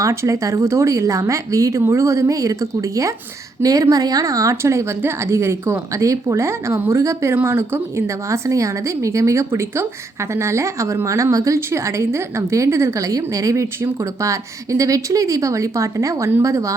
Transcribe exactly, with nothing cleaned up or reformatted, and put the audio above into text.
ஆற்றலை தருவதோடு இல்லாமல் வீடு முழுவதுமே இருக்கக்கூடிய நேர்மறையான ஆற்றலை வந்து அதிகரிக்கும். அதே போல் நம்ம முருகப்பெருமானுக்கும் இந்த வாசனையானது மிக மிக பிடிக்கும். அதனால் அவர் மன மகிழ்ச்சி அடைந்து நம் வேண்டுதல்களையும் நிறைவேற்றியும் கொடுப்பார். இந்த வெற்றிலை தீப வழிபாட்டினை ஒன்பது.